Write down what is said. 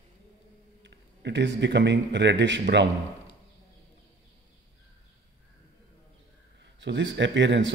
It is becoming reddish brown. So this appearance